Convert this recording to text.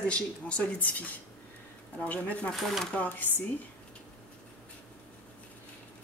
Déchire, on solidifie. Alors, je vais mettre ma colle encore ici.